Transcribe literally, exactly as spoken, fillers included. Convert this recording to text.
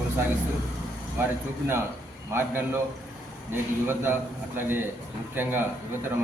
కొనసాగిస్తూ వారి చూపిన మార్గంలో నేటి యువత, అట్లాగే ముఖ్యంగా యువతరం.